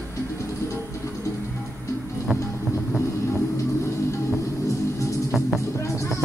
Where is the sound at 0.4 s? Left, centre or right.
Left.